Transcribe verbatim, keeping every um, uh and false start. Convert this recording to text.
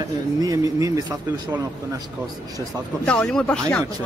Nije mi, nije mi slatko, više volim ako nešto kao što je slatko. Da, ovo je baš jako.